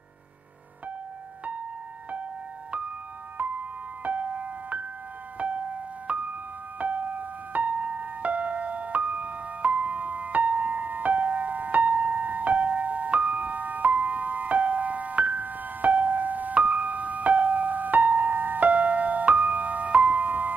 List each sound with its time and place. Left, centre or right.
4.0 s music: right